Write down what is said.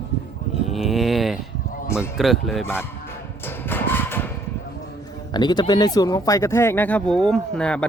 นี่เมืองเกลือเลยบาท อันนี้ก็จะเป็นในส่วนของไฟกระแทกนะครับผมนะ